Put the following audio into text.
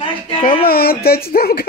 Come on, touchdown.